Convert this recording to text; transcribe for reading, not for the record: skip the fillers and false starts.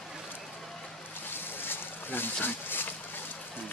ឡើងសាច់។